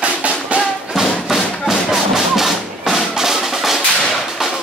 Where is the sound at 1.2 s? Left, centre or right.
Centre.